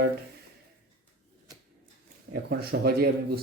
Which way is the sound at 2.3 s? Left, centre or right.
Right.